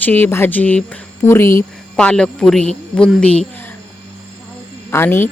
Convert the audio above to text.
भाजी, पुरी, पालकपुरी, बुंदी आणि.